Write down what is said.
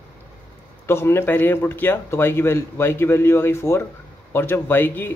तो हमने पहले में पुट किया तो y की वैल्यू आ गई 4, और जब y की